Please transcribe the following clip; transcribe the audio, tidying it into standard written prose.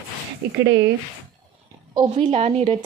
इकडे ओवीला नीरज.